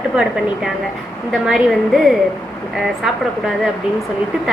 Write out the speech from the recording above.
கட்டுப்பாடு பண்ணிட்டாங்க. இந்த மாதிரி வந்து சாப்பிடக்கூடாது அப்படின்னு சொல்லிட்டு.